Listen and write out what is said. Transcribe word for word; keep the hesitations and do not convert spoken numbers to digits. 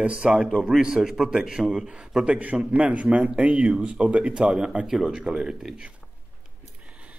Site of research, protection, protection, management and use of the Italian archaeological heritage.